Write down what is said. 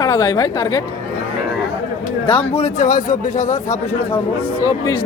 ছাড়া যায় ভাই টার্গেট? দাম বলেছে ভাই 24,000, 26 হলে ছাড়বো। 24।